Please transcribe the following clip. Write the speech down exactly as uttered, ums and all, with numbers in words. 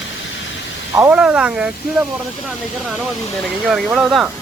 அவ்வளோதாங்க. கீழே போகிறதுக்கு நான் நினைக்கிறேன் அனுமதி இல்லை எனக்கு. இங்கே வரைக்கும் இவ்வளவுதான்.